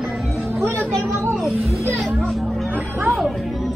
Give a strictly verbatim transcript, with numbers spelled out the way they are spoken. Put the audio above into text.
Uy, nag-time ako. Hindi. Oh.